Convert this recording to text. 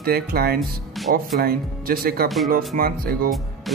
Their clients offline just a couple of months ago.